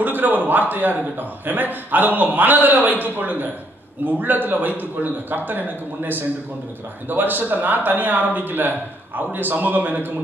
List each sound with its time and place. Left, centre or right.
0.0 s speech: right